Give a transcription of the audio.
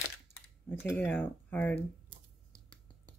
I take it out hard.